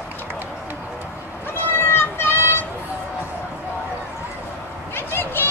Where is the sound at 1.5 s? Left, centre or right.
Left.